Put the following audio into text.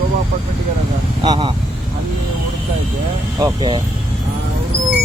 ಶೋಭಾ ಅಪಾರ್ಟ್ಮೆಂಟ್ಗೆ. ಹಾಂ ಹಾಂ ಅಲ್ಲಿ ಓಡಿಸ್ತಾ ಇದ್ದೆ. ಅವರು.